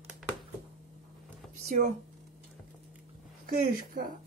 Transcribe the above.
Все. Крышка.